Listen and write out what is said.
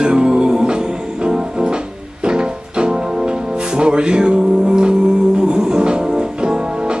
Do for you.